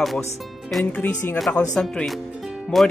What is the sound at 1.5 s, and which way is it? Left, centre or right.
Speech, left.